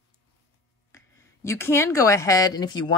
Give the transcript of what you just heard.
You can go ahead and if you want